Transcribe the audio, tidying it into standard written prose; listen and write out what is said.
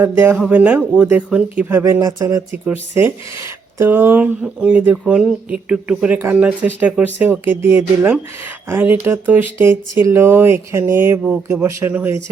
দেওয়া হবে না। ও দেখুন কিভাবে নাচানাচি করছে। তো এই দেখুন একটু একটু করে কান্নার চেষ্টা করছে, ওকে দিয়ে দিলাম। আর এটা তো স্টেজ ছিল, এখানে বউকে বসানো হয়েছে।